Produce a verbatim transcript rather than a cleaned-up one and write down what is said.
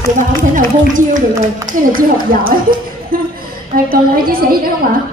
Vậy mà không thể nào vô chiêu được rồi, nên là chiêu học giỏi. À, còn ai chia sẻ gì nữa không ạ?